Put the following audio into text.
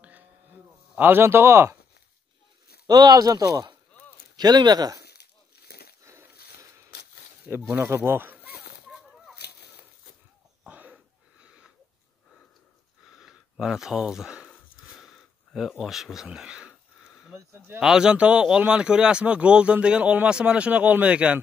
Aljon tog'a. O Aljon tog'a. Keling bu yoqqa. Bunaqa bog'. Mana tog'ni. Osh bo'lsin. Aljon tog'a, olmani ko'ryapsizmi? Golden degan olmasi mana shunaqa olma ekan.